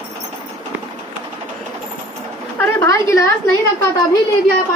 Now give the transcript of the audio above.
अरे भाई गिलास नहीं रखा था, अभी ले दिया।